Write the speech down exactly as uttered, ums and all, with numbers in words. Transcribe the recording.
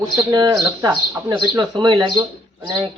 પુસ્તકને લખતા આપને કેટલો સમય લાગ્યો અને?